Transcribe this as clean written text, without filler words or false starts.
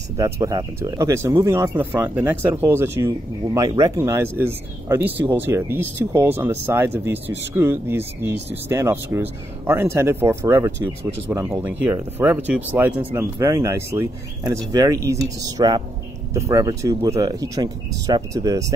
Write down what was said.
That's what happened to it. Okay, so moving on from the front, the next set of holes that you might recognize are these two holes here. These two holes on the sides of these two screws, these two standoff screws, are intended for ForeverTubes, which is what I'm holding here. The ForeverTube slides into them very nicely, and it's very easy to strap the ForeverTube with a heat shrink, strap it to the